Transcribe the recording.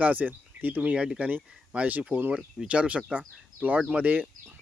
असेल ती तुम्ही या ठिकाणी माझ्याशी फोनवर विचारू शकता. प्लॉटमध्ये.